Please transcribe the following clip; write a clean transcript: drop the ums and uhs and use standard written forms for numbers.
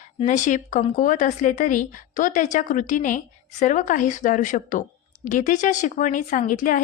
नशीब कमकुवत असले तरी तो त्याच्या कृतीने सर्व काही सुधारू शकतो. गीतेच्या शिकवणीत सांगितले आहे.